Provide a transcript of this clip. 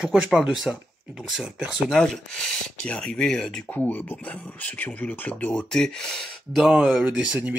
Pourquoi je parle de ça? Donc c'est un personnage qui est arrivé, du coup, bon, ben, ceux qui ont vu le Club Dorothée, dans le dessin animé.